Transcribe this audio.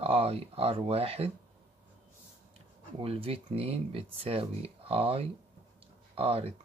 I R 1، وال V 2 بتساوي I R.